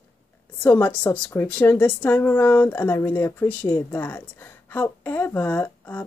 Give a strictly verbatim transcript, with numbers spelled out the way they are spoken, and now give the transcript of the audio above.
So much subscription this time around, and I really appreciate that. However, uh,